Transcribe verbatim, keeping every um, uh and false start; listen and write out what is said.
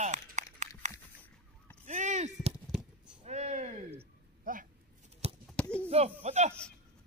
Is. Hey. So, mata.